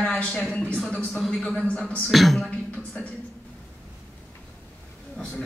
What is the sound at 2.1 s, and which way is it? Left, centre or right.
Speech, centre.